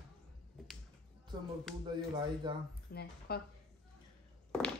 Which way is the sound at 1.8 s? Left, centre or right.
Centre.